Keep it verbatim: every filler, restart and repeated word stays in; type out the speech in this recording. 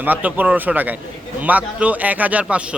মাত্র পনেরোশো টাকায়, মাত্র এক হাজার পাঁচশো।